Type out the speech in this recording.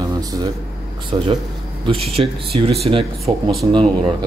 Hemen size kısaca. Dış çiçek sivrisinek sokmasından olur arkadaşlar.